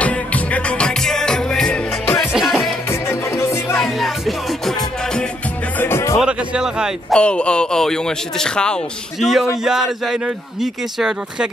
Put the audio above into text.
Wat een gezelligheid. Oh, oh, oh, jongens, het is chaos. Gio en Jaren zijn er, Niek is er, het wordt gek.